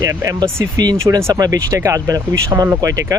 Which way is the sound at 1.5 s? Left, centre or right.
Right.